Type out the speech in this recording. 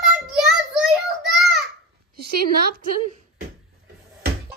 Bak ya soyuldu. Hüseyin ne yaptın?